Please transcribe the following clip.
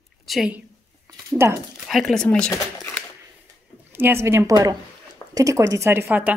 Ce-i? Da, hai că lăsăm aici. Ia să vedem părul. Câte codițe are fata?